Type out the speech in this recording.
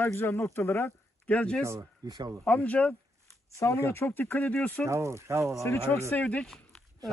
Güzel noktalara geleceğiz. İnşallah, inşallah. Amca sağlığına çok dikkat ediyorsun. Sağ ol, sağ ol. Allah Seni çok razı olsun. sevdik.